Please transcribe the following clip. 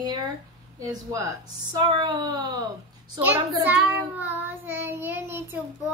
Here is what? Sorrel. So what I'm gonna do, and you need to boil.